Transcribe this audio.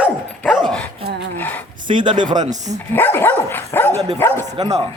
See the difference, see the difference. കണ്ടോ?